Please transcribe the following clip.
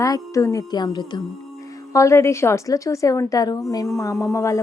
Back to Nithyamrutham. Already షార్ట్స్లో చూసే ఉంటారు, మేము మా అమ్మమ్మ వాళ్ళ